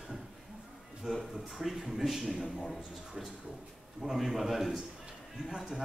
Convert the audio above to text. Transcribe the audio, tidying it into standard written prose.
The pre-commissioning of models is critical. What I mean by that is you have to have